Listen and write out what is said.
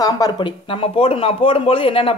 சாம்பார் பொடி நான் போடும்பொழுது என்னென்ன